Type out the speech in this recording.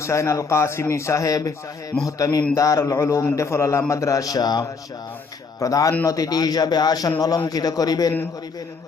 হুসাইন আল কাসিমি সাহেব, মুহতামিম দারুল উলুম ডেফলালা মাদ্রাসা। প্রধান অতিথি হিসাবে আসন অলঙ্কৃত করিবেন।